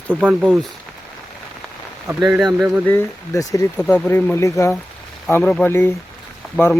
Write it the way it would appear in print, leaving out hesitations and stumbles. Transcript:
तुफान पाऊस. आपल्याकडे आंब्यामध्ये दशेरी, तोतापुरी, मल्लिका, आम्रपाली, बारमाही.